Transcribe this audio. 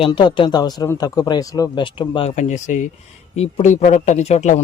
ఎంతో అత్యంత అవసరం. తక్కువ ప్రైస్లో బెస్ట్, బాగా పనిచేసాయి. ఇప్పుడు ఈ ప్రోడక్ట్ అన్ని చోట్ల.